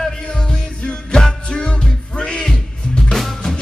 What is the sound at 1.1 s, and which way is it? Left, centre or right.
Music, left.